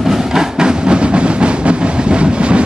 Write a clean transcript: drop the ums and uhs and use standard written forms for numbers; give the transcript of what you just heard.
(no speech)